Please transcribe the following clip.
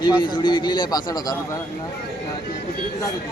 ही जोडी विकलेली आहे 65,000 रुपयांना. किती किती जात होती?